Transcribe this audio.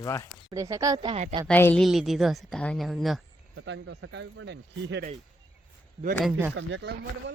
વાહ. આપણે સકાવતા હતા ભાઈ, લીલી દીધો સકાવવાને આમ જો. પતંગ તો સકાવી પડે ને, ખીહેરાઈ દોરી ફિરકમ એકલા.